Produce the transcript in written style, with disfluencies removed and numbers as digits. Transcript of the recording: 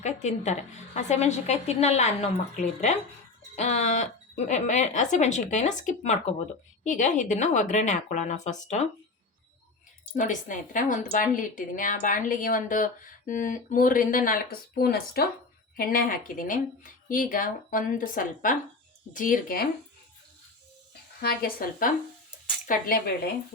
ತಿಂತಾರೆ. ಹಸಿಮೆಣ್ಸಿನ್ಕಾಯಿ ತಿನ್ನಲ್ಲ ಅನ್ನೋ ಮಕ್ಕಳಿದ್ರೆ ಹಸಿಮೆಣ್ಸಿನ್ಕಾಯಿನ ಸ್ಕಿಪ್ ಮಾಡ್ಕೋಬೋದು. ಈಗ ಇದನ್ನು ಒಗ್ಗರಣೆ ಹಾಕ್ಕೊಳ್ಳೋಣ ಫಸ್ಟು. ನೋಡಿ ಸ್ನೇಹಿತರೆ, ಒಂದು ಬಾಣಲಿ ಇಟ್ಟಿದ್ದೀನಿ. ಆ ಬಾಣಲಿಗೆ ಒಂದು 3ರಿಂದ 4 ಸ್ಪೂನಷ್ಟು ಎಣ್ಣೆ ಹಾಕಿದ್ದೀನಿ. ಈಗ ಒಂದು ಸ್ವಲ್ಪ ಜೀರಿಗೆ, ಹಾಗೆ ಸ್ವಲ್ಪ ಕಡಲೆಬೇಳೆ.